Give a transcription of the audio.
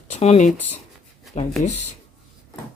Turn it like this.